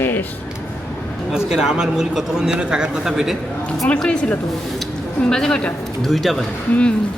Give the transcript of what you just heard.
আজকের আমার মুড়ি কতক্ষণ যেন থাকার কথা পেটে? অনেকক্ষণই ছিল তো। বাজে কয়টা? 2টা বাজে।